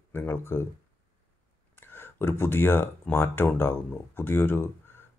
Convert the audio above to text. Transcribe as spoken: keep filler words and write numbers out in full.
നിങ്ങൾക്ക് ഒരു പുതിയ മാറ്റം ഉണ്ടാകുന്നു, പുതിയൊരു.